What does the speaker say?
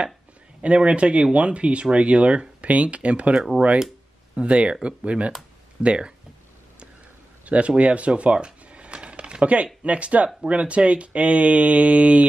And then we're going to take a one-piece regular pink and put it right there. Oop, wait a minute. There. So that's what we have so far. Okay, next up, we're going to take a